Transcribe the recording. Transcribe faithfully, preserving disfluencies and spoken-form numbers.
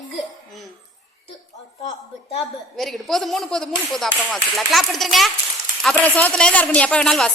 ம். Very good. போதும், மூணு போதும், மூணு போதும். அப்புறம் வாசிக்கலாம். கிளாப் கொடுத்துருங்க. அப்புறம் சோத்துல தான் இருக்கும், நீ எப்போ வேணாலும் வாசி.